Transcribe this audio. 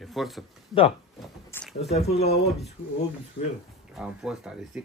E forță. Da. Ăsta a fost la Obis cu el. Am fost, Alesic.